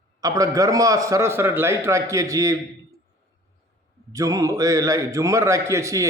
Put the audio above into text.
આપણા ઘરમાં સરસ સરસ લાઇટ રાખીએ છીએ, ઝુમ્મર રાખીએ છીએ.